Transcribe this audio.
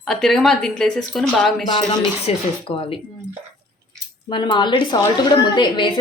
ఆ తిరగమాత దీంట్లో వేసేసుకొని బాగా మిక్స్ బాగా మిక్స్ చేసేసుకోవాలి. మనం ఆల్రెడీ సాల్ట్ కూడా ముందే.